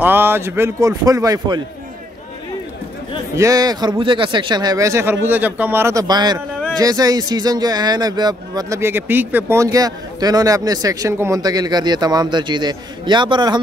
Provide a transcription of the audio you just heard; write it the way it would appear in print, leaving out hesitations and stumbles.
आज बिल्कुल full by full. ये खरबूजे का सेक्शन है। वैसे खरबूजा जब कम आ रहा था बाहर, जैसे ही सीज़न जो है ना मतलब ये कि पीक पे पहुंच गया तो इन्होंने अपने सेक्शन को मुंतकिल कर दिया तमाम तर चीज़ें यहाँ पर।